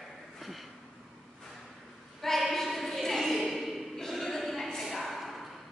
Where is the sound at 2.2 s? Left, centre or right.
Centre.